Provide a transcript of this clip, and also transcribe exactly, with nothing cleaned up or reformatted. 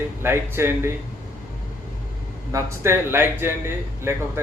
Like చేయండి. నచ్చితే like చేయండి, లేకపోతే.